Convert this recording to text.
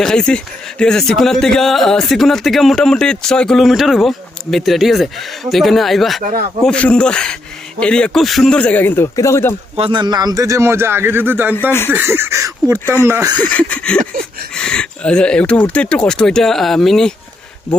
দেখাইছি, ঠিক আছে। সিকুনার থেকে মোটামুটি 6 কিলোমিটার হইব ভিতরে, ঠিক আছে। তো এখানে আইবা, খুব সুন্দর এরিয়া, খুব সুন্দর জায়গা কিন্তু। কিতা কইতাম? না, নামতে যে মজা, আগে যদি জানতাম উঠতাম না। আচ্ছা, একটু উঠতে একটু কষ্ট, এটা মিনি।